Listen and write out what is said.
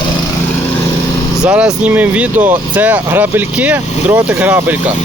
Зараз знімемо відео. Це грабельки, дротик грабелька.